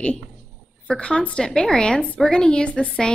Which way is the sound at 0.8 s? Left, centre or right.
Centre.